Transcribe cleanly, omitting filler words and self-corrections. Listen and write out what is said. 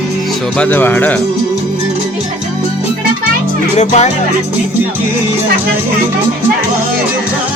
शोभाचं वाड. इकडे पाय.